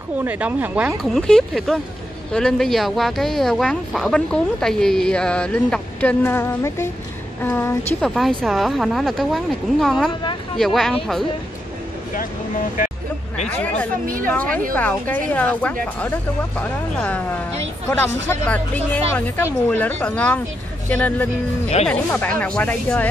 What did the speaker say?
Khu này đông hàng quán khủng khiếp thiệt á. Tụi Linh bây giờ qua cái quán phở bánh cuốn, tại vì Linh đọc trên mấy cái TripAdvisor họ nói là cái quán này cũng ngon lắm. Giờ qua ăn thử. Lúc nãy là Linh nói vào cái quán phở đó, cái quán phở đó là có đông khách và đi ngang là cái mùi là rất là ngon. Cho nên Linh nghĩ là nếu mà bạn nào qua đây chơi.